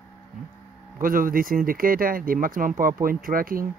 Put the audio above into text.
Because of this indicator, the maximum power point tracking.